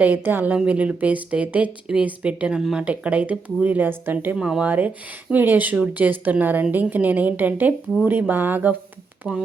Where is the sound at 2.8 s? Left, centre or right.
Centre.